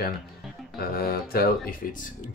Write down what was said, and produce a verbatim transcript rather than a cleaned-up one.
Can uh, tell if it's